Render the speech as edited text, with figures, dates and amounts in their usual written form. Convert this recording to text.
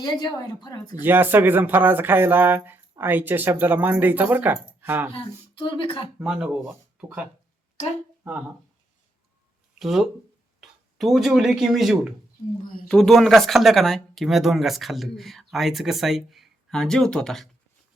या जेवायला फराळ. या सगळेजण फराळ खायला. आईच्या शब्दाला मान द्यायचा बरं का. हा. हा, तू बी खा. मान बाबा, तू खा. काय? हा, तू जेवली की मी जेवलो. बरं. तू दोन घास खाल्लं का नाही की मी दोन घास खाल्लं. आईचं कसं आहे, हा जेवतो आता.